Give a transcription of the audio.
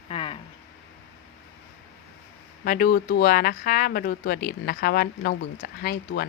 มาดูตัวนะคะ มาดูตัวเด่นนะคะ ว่าน้องบึงจะให้ตัว